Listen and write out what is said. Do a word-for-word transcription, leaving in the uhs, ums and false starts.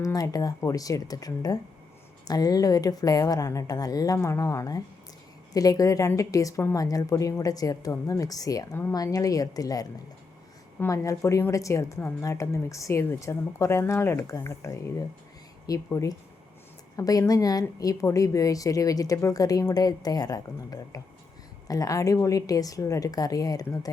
നന്നായിട്ട് പൊടിച്ചെടുത്തിട്ടുണ്ട്. നല്ലൊരു ഫ്ലേവറാണ് കേട്ടോ, നല്ല മണമാണ്. ഇതിലേക്കൊരു രണ്ട് ടീസ്പൂൺ മഞ്ഞൾപ്പൊടിയും കൂടെ ചേർത്ത് ഒന്ന് മിക്സ് ചെയ്യാം. നമ്മൾ മഞ്ഞൾ ചേർത്തില്ലായിരുന്നല്ലോ, അപ്പം മഞ്ഞൾപ്പൊടിയും കൂടെ ചേർത്ത് നന്നായിട്ടൊന്ന് മിക്സ് ചെയ്ത് വെച്ചാൽ നമുക്ക് കുറേ നാളെടുക്കാം കേട്ടോ ഇത് ഈ പൊടി. അപ്പോൾ ഇന്ന് ഞാൻ ഈ പൊടി ഉപയോഗിച്ചൊരു വെജിറ്റബിൾ കറിയും കൂടെ തയ്യാറാക്കുന്നുണ്ട് കേട്ടോ. നല്ല അടിപൊളി ടേസ്റ്റിലുള്ളൊരു കറിയായിരുന്നു.